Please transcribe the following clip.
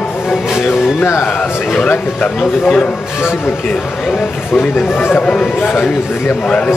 De una señora que también yo quiero muchísimo y que fue mi dentista por muchos años, Delia Morales.